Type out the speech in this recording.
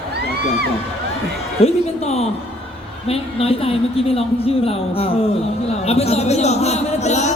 หยอกหยอกหยอก เฮ้ยพี่เป็นต่อ แม่น้อยใจเมื่อกี้ไม่ร้องชื่อเรา อ้าว ไม่ร้องชื่อเรา เอาไปต่อไปต่อ ไม่ได้